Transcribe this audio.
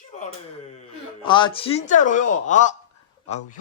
말해. 아 진짜로요. 아.